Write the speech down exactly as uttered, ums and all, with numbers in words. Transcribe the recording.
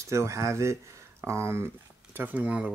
Still have it. Um, definitely one of the